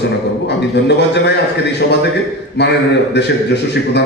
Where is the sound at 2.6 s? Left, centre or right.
Left.